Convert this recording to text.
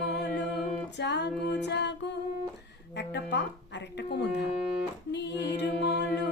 জাগো জাগো, একটা পা আর একটা কোমল ধা। নির্মল।